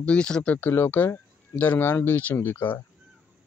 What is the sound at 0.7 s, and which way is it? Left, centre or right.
Speech, left.